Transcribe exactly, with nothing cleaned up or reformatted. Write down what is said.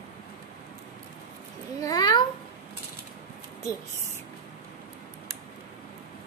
Now this.